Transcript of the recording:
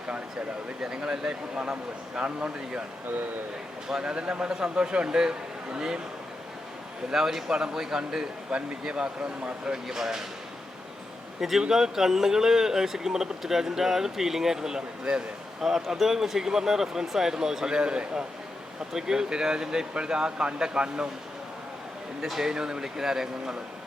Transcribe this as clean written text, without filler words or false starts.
കാണിച്ചാൽ അത് ജനങ്ങളെല്ലാം ഇപ്പോൾ കാണാൻ പോകും, കാണുന്നുകൊണ്ടിരിക്കുകയാണ്. അപ്പോൾ അതിനകത്തെല്ലാം വളരെ സന്തോഷമുണ്ട്. ഇനിയും എല്ലാവരും ഈ പടം പോയി കണ്ട് വൻ വിജയമാക്കണമെന്ന് മാത്രമേ എനിക്ക് പറയാനുള്ളൂ. നജീബ് ഖാൻ കണ്ണുകൾ ശരിക്കും പറഞ്ഞാൽ പൃഥ്വിരാജിന്റെ ആ ഒരു ഫീലിംഗ് ആയിരുന്നല്ലോ. അതെ അതെ. അത് ശരിക്കും പറഞ്ഞ റെഫറൻസ് ആയിരുന്നു അത് ശരിക്കും പറഞ്ഞാ. അത്രയ്ക്ക്. പൃഥ്വിരാജിന്റെ ഇപ്പോഴത്തെ ആ കണ്ട കണ്ണും എന്റെ ഷെയ്നു എന്ന് വിളിക്കുന്ന ആ രംഗങ്ങളും.